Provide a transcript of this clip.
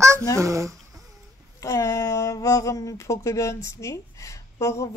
Վաղը մի փոքր անցնի, վաղը։